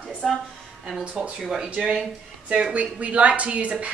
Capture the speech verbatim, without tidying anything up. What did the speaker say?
And we'll talk through what you're doing. So we, we like to use a